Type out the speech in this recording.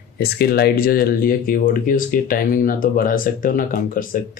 इसकी लाइट जो जल रही है कीबोर्ड की, उसकी टाइमिंग ना तो बढ़ा सकते हो ना कम कर सकते।